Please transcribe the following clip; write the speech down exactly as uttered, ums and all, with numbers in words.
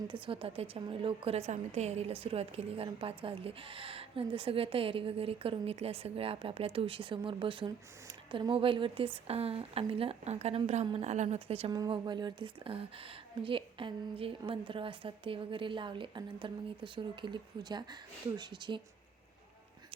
होता, त्याच्यामुळे लवकरच आम्ही तयारीला सुरुवात केली, कारण पाच वाजले. नंतर सगळ्या तयारी वगैरे करून घेतल्या, सगळ्या आपल्या आपल्या तुळशीसमोर बसून. तर मोबाईलवरतीच आम्ही ना, कारण ब्राह्मण आला नव्हता, त्याच्यामुळे मोबाईलवरतीच म्हणजे जे मंत्र असतात ते वगैरे लावले. आणि नंतर मग इथं सुरू केली पूजा तुळशीची.